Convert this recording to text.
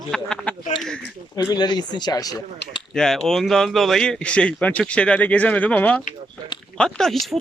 Öbürleri gitsin çarşıya. Yani ondan dolayı şey, ben çok şelale gezemedim ama hatta hiç.